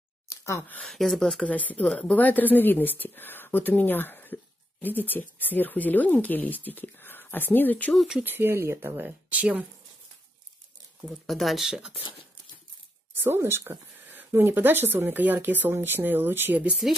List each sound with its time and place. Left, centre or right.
0.3 s sigh: left
0.8 s speech: centre
1.4 s speech: left
1.9 s speech: centre
2.1 s speech: left
8.2 s speech: right
9.3 s speech: right
11.1 s speech: centre
13.3 s speech: right
14.1 s a sound: right
14.5 s speech: right